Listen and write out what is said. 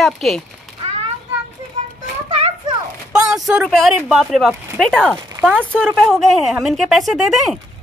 आपके? 500 रुपए। अरे बाप रे बाप, बेटा 500 रुपए हो गए हैं, हम इनके पैसे दे दें?